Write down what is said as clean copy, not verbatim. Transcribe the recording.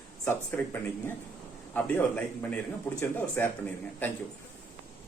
Subscribe பண்ணிக்கங்க. அப்படியே ஒரு லைக் பண்ணிருங்க. பிடிச்சிருந்தா ஒரு ஷேர் பண்ணிருங்க. Thank you.